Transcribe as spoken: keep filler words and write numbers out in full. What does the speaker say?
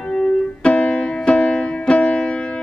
(no speech)